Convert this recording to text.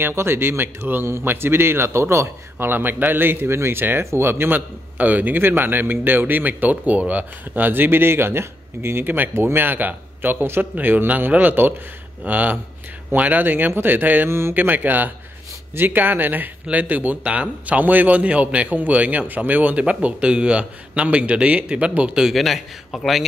Em có thể đi mạch thường, mạch GBD là tốt rồi, hoặc là mạch Daily thì bên mình sẽ phù hợp. Nhưng mà ở những cái phiên bản này mình đều đi mạch tốt của GBD cả nhé, những cái mạch 40A cả, cho công suất hiệu năng rất là tốt. Ngoài ra thì anh em có thể thêm cái mạch JK này này lên từ 48 60V thì hộp này không vừa anh em, 60V thì bắt buộc từ 5 bình trở đi thì bắt buộc từ cái này, hoặc là anh.